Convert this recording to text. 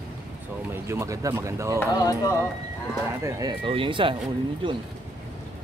So medyo maganda, maganda ho ang punta natin. Ayan, ito yung isa, uli ni Jun.